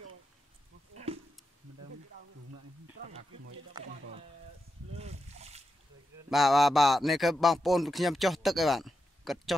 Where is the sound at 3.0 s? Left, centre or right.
Right.